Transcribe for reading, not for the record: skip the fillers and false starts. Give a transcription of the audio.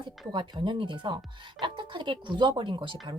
세포가 변형이 돼서 딱딱하게 굳어버린 것이 바로